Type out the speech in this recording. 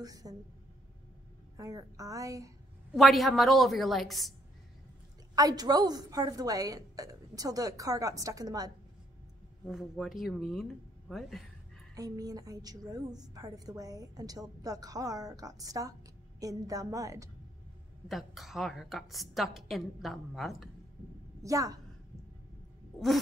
And now your eye. Why do you have mud all over your legs? I drove part of the way until the car got stuck in the mud. What do you mean? What? I mean, I drove part of the way until the car got stuck in the mud. The car got stuck in the mud? Yeah.